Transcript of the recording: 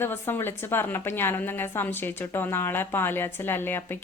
ദിവസം വിളിച്ച് പറഞ്ഞപ്പോൾ ഞാനൊന്നിങ്ങനെ സംശയിച്ചു കേട്ടോ, നാളെ പാലുകാച്ചലല്ലേ, അപ്പം.